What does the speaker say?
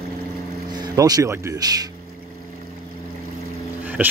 Don't see it like this. As